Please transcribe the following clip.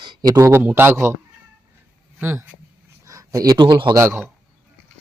এইটো হ'ব মোটা ঘ, এইটো হ'ল হগা ঘ।